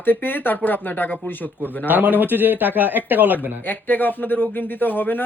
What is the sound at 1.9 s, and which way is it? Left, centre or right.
Speech, right.